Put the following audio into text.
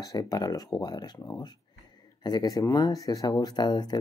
Para los jugadores nuevos. Así que sin más, si os ha gustado este